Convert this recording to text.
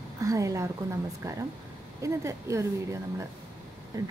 Hi, എല്ലാവർക്കും നമസ്കാരം. ഇന്നത്തെ ഈ ഒരു വീഡിയോ നമ്മൾ